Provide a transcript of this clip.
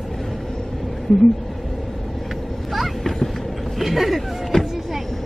It's just like.